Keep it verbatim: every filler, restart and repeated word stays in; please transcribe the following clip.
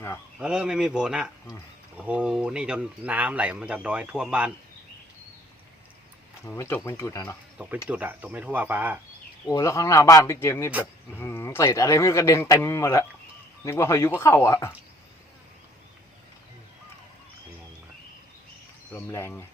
เออ ไม่มีฝนอะ อืม โอ้โห นี่จนน้ำไหลมาจากดอยท่วมบ้าน มันไม่ตกเป็นจุดนะเนาะ ตกเป็นจุดอะตกไม่ทั่วฟ้า โอ้แล้วข้างหน้าบ้านพี่เกมนี่แบบอื้อหือเศษอะไรไม่รู้กระเด็นเต็มหมดละนึกว่าพายุก็เข้าอ่ะ งงอะ ลมแรงไง